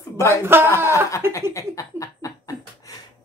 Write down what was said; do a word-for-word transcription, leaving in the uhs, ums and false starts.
Bye-bye!